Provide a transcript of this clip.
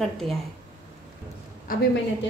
रख दिया है। अभी मैंने तेल।